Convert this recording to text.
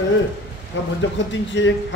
자, 먼저 커팅식.